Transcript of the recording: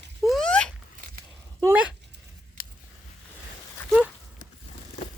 อุ้ย มึงแม่